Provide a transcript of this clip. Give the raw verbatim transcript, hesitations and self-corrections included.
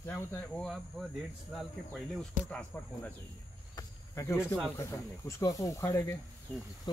क्या होता है वो आप डेढ़ साल के पहले उसको ट्रांसफर होना चाहिए, क्योंकि उसके डेढ़ साल के पहले। उसको आपको उखाड़ेंगे तो।